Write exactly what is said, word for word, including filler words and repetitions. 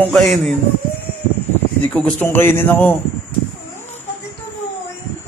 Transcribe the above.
Kainin. Hindi ko gustong kainin ako. Pati tuloy.